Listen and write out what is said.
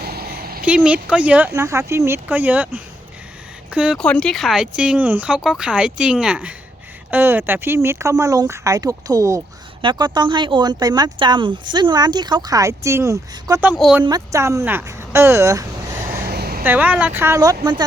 พี่มิตรก็เยอะนะคะ พี่มิตรก็เยอะ คือคนที่ขายจริงเขาก็ขายจริงอะ่ะ เออ แต่พี่มิตรเขามาลงขายถูกๆ แล้วก็ต้องให้โอนไปมัดจำซึ่งร้านที่เขาขายจริง ก็ต้องโอนมัดจำน่ะ เออ แต่ว่าราคารถมันจะ